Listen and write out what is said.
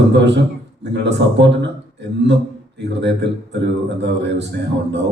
സന്തോഷം. നിങ്ങളുടെ സപ്പോർട്ടിന് എന്നും ഈ ഹൃദയത്തിൽ ഒരു എന്താ പറയുക, ഒരു സ്നേഹം ഉണ്ടാവും.